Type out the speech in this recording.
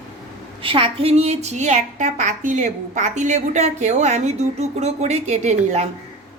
সাথে নিয়েছি একটা পাতিলেবু। পাতিলেবুটাকেও আমি দু টুকরো করে কেটে নিলাম।